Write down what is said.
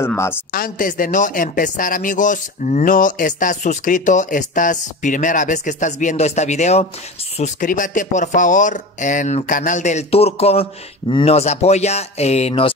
Yılmaz. Antes de no empezar, amigos, no estás suscrito, estás primera vez que estás viendo este video, suscríbete por favor en canal del Turco, nos apoya, nos.